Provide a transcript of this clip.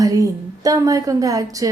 మరి ఇంత అమాయకంగా యాక్ట్.